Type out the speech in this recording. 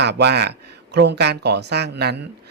าบว่าโครงการก่อสร้างนั้น